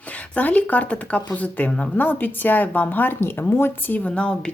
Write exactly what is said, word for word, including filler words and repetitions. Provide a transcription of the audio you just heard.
Взагалі карта така позитивна. Вона обіцяє вам гарні емоції, вона обіцяє.